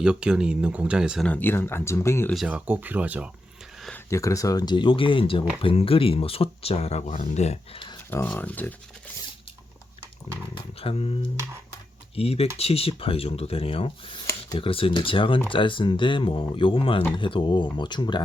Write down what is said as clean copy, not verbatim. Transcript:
역견이 있는 공장에서는 이런 안전뱅이 의자가 꼭 필요하죠. 예, 그래서 이제 요게 이제 뭐 뱅그리 뭐 소자라고 하는데 이제 한 270파이 정도 되네요. 예, 그래서 이제 제약은 짧은데 뭐 요것만 해도 뭐 충분히.